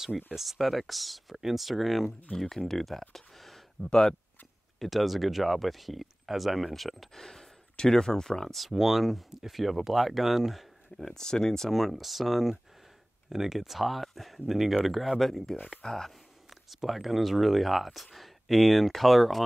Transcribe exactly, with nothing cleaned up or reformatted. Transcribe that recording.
Sweet aesthetics for Instagram, you can do that. But it does a good job with heat, as I mentioned. Two different fronts. One, if you have a black gun and it's sitting somewhere in the sun and it gets hot, and then you go to grab it and you'd be like, ah, this black gun is really hot. And color on.